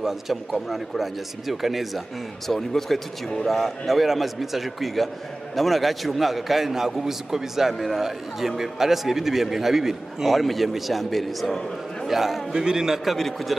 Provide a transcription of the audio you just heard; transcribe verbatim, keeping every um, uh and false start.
Banza cyangwa mu kwa munani kurangira, simbyibuka neza. So nibwo twari tukihura, nawe yari amaze iminsi aje kwiga. Nabonaga hakiri umwaka kandi ntabwo uba uzi uko bizamera igihembwe, hari hasigaye ibindi bihembwe nka bibiri, aho hari mu gihembwe cya mbere. So yeah. Bibiri na kabiri kugera.